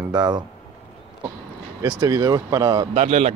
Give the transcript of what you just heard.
Este video es para darle las